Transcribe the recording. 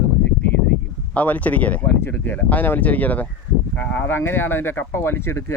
Reject ചെയ്തിരിക്കും. അത് വലിച്ചെടുക്കുകയല്ലേ? വലിച്ചെടുക്കുകയല്ല. അതിനെ വലിച്ചെടുക്കുകയല്ലേ? അതങ്ങനെയാണ് അതിന്റെ കപ്പ വലിച്ചെടുക്കുക.